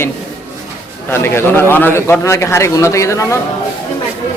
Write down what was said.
তাহলে ঘটনা কি হারে গুণাতে গেছে না?